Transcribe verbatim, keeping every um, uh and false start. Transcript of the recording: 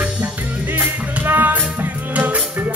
You live the life you love.